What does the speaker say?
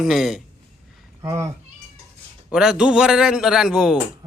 নে। হ্যাঁ। ওরা দুপুরে রানবো।